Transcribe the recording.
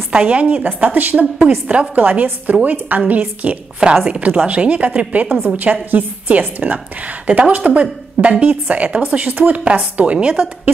Состоянии достаточно быстро в голове строить английские фразы и предложения, которые при этом звучат естественно. Для того, чтобы добиться этого, существует простой метод и